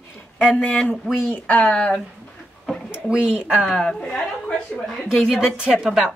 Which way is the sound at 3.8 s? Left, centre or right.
Centre.